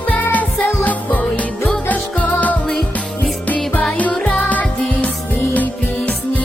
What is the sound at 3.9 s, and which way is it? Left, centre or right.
Music, left.